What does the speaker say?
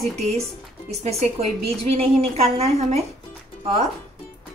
It is, इसमें से कोई बीज भी नहीं निकालना है हमें और।